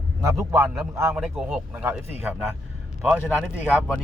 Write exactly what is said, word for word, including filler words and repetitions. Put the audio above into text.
นับทุกวันแล้วมึงอ้างไม่ได้โกหกนะครับ FC ครับนะเพราะฉะนั้น FC ครับวันนี้